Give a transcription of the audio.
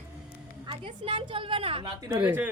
আজকে স্নান চলবে না।